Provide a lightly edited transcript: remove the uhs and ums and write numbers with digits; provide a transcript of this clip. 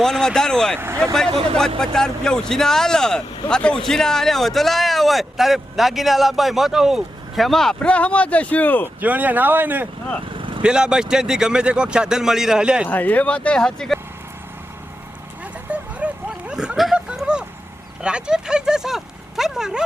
Phone વધારે હોય તો ભાઈ કોઈક 5-50 રૂપિયા ઉછીના હાલ. આ તો ઉછીના આલ્યા હોય તો લાયા હોય, તારે દાગીના લાવવા એમાં તો હું. ખેમા, આપણે હમા જશું. જીવણિયા ના હોય ને, પેલા બસ સ્ટેન્ડ થી ગમે તે કોઈક સાધન મળી રહે, લે. હા, એ વાત સાચી. આજે તો મારો ભણ્યો ખરો ને કરવો રાજી થઈ જશે કે મારા.